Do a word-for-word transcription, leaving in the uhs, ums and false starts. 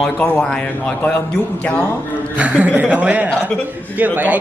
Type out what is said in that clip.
Ngồi coi hoài rồi ngồi coi ôm vuốt con chó vậy thôi á hả? Chứ không phải.